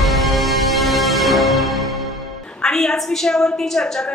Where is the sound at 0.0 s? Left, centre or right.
Centre.